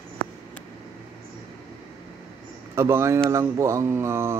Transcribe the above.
Abangan nyo na lang po ang